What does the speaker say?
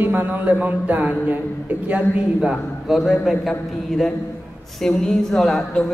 Ma non le montagne, e chi arriva vorrebbe capire se un'isola dove.